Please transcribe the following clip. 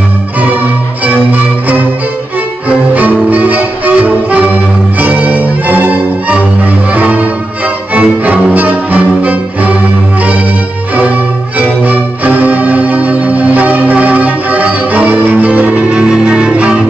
(no speech)